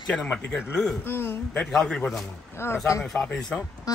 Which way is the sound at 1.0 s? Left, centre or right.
Left.